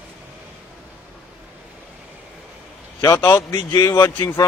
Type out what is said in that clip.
Shout out DJ watching from